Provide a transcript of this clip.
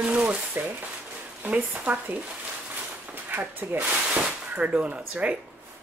No say Miss Fatty had to get her donuts, right?